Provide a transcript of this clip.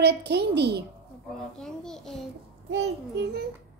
Candy? My favorite candy is.